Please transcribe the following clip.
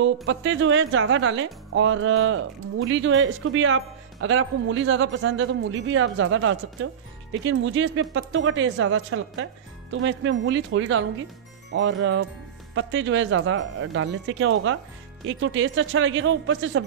तो पत्ते जो है ज़्यादा डालें और मूली जो है इसको भी आप, अगर आपको मूली ज़्यादा पसंद है तो मूली भी आप ज़्यादा डाल सकते हो, लेकिन मुझे इसमें पत्तों का टेस्ट ज़्यादा अच्छा लगता है तो मैं इसमें मूली थोड़ी डालूंगी और पत्ते जो है ज़्यादा डालने से क्या होगा, एक तो टेस्ट अच्छा लगेगा, ऊपर से सब्जी।